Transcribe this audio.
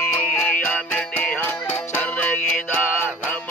یا میڈیاں شرگی دا۔